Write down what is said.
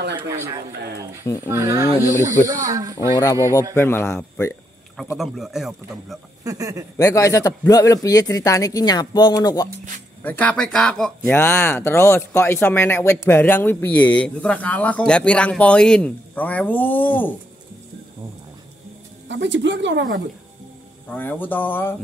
Heeh, ribut. Ora apa-apa ben malah apik. Apa tomblok? Apa tomblok? Kowe kok iso ceblok lho piye ceritane iki nyapo ngono kok. PK PK kok. Ya, terus kok iso menek wit barang kuwi piye? Ya ora kalah kok. Lah pirang poin? 2000. Tapi jeblok loro rambut. 2000 to.